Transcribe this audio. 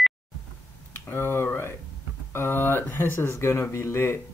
Alright, this is gonna be lit.